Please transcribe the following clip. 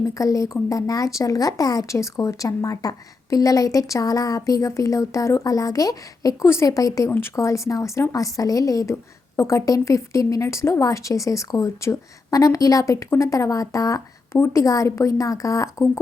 Chemical లేకుండా న్యాచురల్గా తయారు చేసుకోవచ్చు అన్నమాట. పిల్లలైతే చాలా హ్యాపీగా ఫీల్ అవుతారు. అలాగే ఎక్కువసేపు అయితే ఉంచుకోవాల్సిన అవసరం అస్సలే లేదు. ఒక 10-15 మినిట్స్లో వాష్ చేసేసుకోవచ్చు. మనం ఇలా పెట్టుకున్న తర్వాత పూర్తిగా ఆరిపోయినాక కుంకుమ.